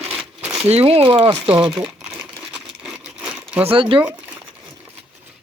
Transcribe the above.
એ હું વાંચતો હતો? વસાઈ ગયો.